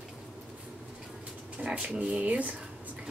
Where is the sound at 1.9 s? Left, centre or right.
Centre.